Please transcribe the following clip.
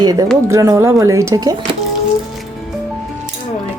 দিয়ে দেবো, গ্রানোলা বলে এটাকে।